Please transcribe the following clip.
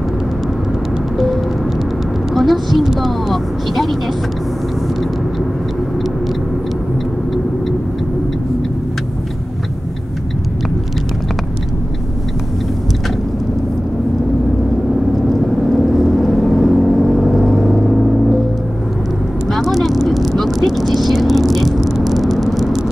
この信号を左です。まもなく目的地周辺です。